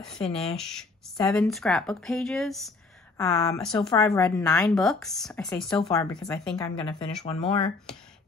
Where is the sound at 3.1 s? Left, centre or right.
Centre.